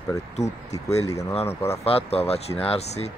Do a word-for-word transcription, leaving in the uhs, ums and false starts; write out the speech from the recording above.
Per tutti quelli che non l'hanno ancora fatto a vaccinarsi.